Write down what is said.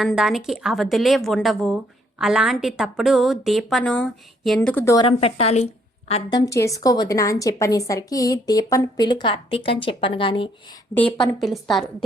ఆనందానికి అవధులే ఉండవు. అలాంటి తప్పుడు దీపను ఎందుకు దూరం పెట్టాలి? అర్థం చేసుకో వదినా అని చెప్పనేసరికి దీపను పిలు కార్తీక్ అని చెప్పాను కానీ దీపను పిలుస్తారు.